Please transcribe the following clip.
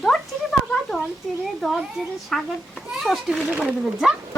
ধরছি রে বাবা, ধরছে রে, ধরছে রে, শাকের ষষ্ঠী পুজো করে দেবে, যা।